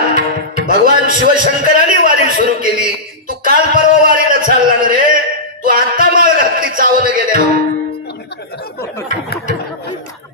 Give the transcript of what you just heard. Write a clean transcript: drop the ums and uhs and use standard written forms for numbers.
भगवान शिवशंकरांनी वारी सुरू केली. तू काल परवा वारीला चालला ना रे, तू आता माळ घातली चावलं गेल्या.